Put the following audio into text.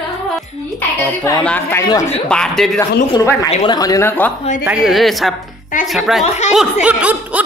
তাইকনো birthday দিনাখনো কোনোবাই মাৰিবলৈ হয়নে নহয় ক? তাইক এই ছাৰপ্ৰাইজ। উঠ উঠ উঠ উঠ।